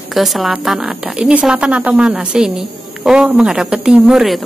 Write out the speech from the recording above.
Ke selatan ada. Ini selatan atau mana sih ini? Oh, menghadap ke timur ya.